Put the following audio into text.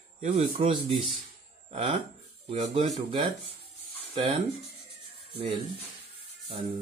If we cross this, we are going to get 10 mil and.